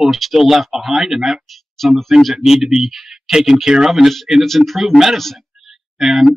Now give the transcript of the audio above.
Are still left behind, and that's some of the things that need to be taken care of, and it's improved medicine. And